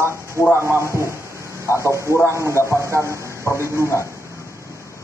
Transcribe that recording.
Kurang mampu atau kurang mendapatkan perlindungan.